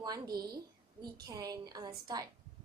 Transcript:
One day we can start.